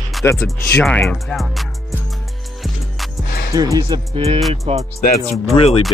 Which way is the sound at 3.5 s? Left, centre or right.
Right.